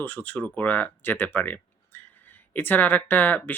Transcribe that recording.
ওষুধ শুরু করা যেতে পারে। এছাড়া আরেকটা।